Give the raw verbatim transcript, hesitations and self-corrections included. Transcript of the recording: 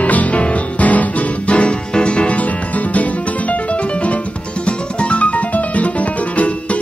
(no speech)